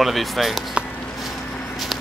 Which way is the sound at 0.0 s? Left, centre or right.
Centre.